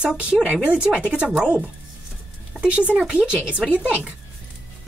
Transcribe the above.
So cute. I really do. I think it's a robe. I think she's in her PJs. What do you think?